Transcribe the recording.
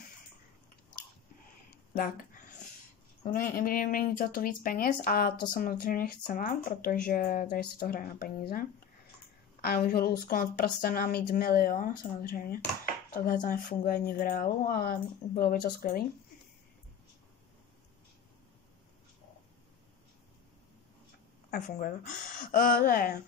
Tak. Budeme mít za to víc peněz a to samozřejmě chceme, protože tady se to hraje na peníze. A můžu lusknout prstem a mít milion, samozřejmě. Takhle to nefunguje ani v reálu, ale bylo by to skvělý. A funguje to. To je.